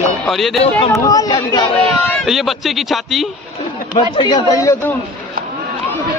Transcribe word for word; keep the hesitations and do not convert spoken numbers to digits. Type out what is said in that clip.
और ये देखो क्या दिखा रहे हैं, ये बच्चे की छाती। बच्चे क्या सही है तुम।